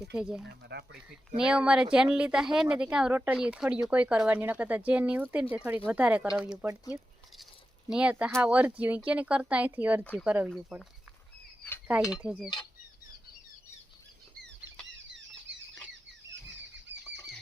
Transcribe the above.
થઈ જાય. ને અમારે જેન લીધા હે ને તે કામ રોટલી થોડીયું કોઈ કરવાની, નકર તો જેની ઉતી ને તે થોડીક વધારે કરાવવું પડતી. ને તો હાવ અડધ્યું કે ને કરતા અહીંથી અડધ્યું કરાવવું પડે, કાંઈ થઈ જાય.